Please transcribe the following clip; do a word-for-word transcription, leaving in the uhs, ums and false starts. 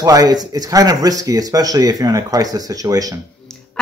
Why it's, it's kind of risky, especially if you're in a crisis situation.